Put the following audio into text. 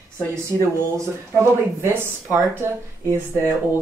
So you see the walls. Probably this part is the old.